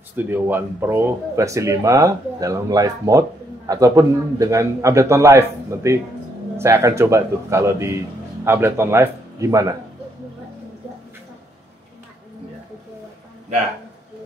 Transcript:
Studio One Pro versi 5 dalam live mode ataupun dengan Ableton Live. Nanti saya akan coba tuh kalau di Ableton Live gimana. Ya. Nah,